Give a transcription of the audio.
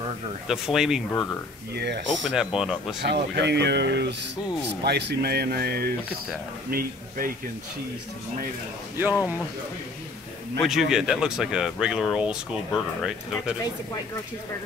Burger. The flaming burger. Yes. Open that bun up. Let's see what we got cooking here. Jalapenos, Ooh. Spicy mayonnaise. Look at that. Meat, bacon, cheese, tomatoes. Yum. What'd you get? That looks like a regular old school burger, right? Is that what that is? Basic white girl cheeseburger.